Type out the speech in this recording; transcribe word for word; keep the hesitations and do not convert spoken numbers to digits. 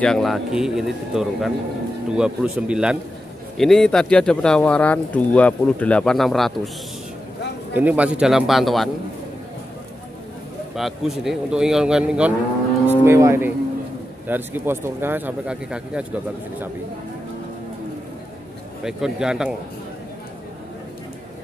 Yang lagi ini diturunkan dua puluh sembilan. Ini tadi ada penawaran dua puluh delapan enam ratus. Ini masih dalam pantauan. Bagus ini untuk ingon-ingon istimewa ini. Dari segi posturnya sampai kaki-kakinya juga bagus ini sapi. Pegon ganteng.